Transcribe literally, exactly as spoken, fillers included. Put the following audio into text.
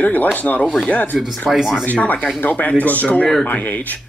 Your life's not over yet. The spice is Come on, it's not like I can go back to school at my age.